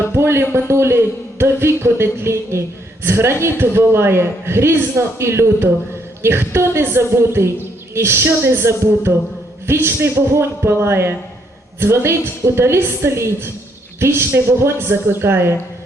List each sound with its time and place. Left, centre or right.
0.1 s a man's voice: right